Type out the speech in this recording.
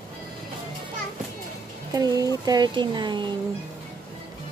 339.